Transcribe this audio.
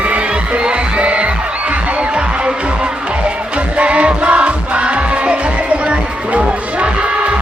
เสียงเพลงหายใจคืนเพลงบรรเลงลงไป ปลุกอะไรปลุกอะไร